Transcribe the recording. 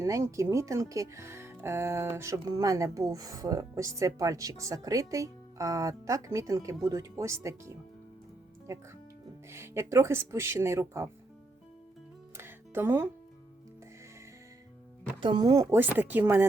Дрібненькі мітенки, щоб в мене був ось цей пальчик закритий, а так мітенки будуть ось такі, як трохи спущений рукав. Тому ось такі в мене.